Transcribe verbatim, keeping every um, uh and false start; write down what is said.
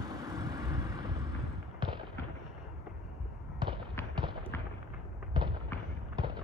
(no speech)